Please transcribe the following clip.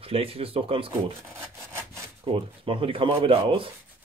Schlägt sich das doch ganz gut. Gut, jetzt machen wir die Kamera wieder aus.